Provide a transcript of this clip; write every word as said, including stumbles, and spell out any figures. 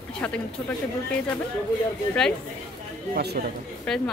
সাথে কিন্তু ছোট একটা দুল পেয়ে যাবেন। প্রাইস পাঁচশো টাকা। প্রাইস।